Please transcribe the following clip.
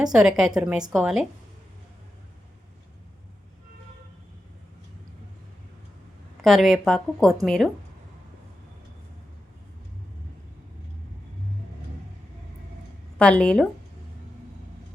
సొరకాయ తురిమేసుకోవాలి. కరివేపాకు, కొత్తిమీర, పల్లీలు.